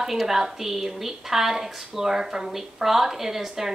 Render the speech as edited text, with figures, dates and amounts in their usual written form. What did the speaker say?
Talking about the LeapPad Explorer from Leapfrog. It is their